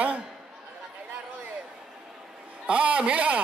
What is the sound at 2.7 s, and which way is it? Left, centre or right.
Speech, right.